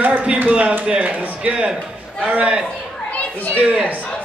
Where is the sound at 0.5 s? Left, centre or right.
Right.